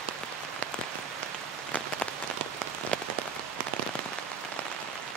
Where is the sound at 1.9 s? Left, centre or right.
Right.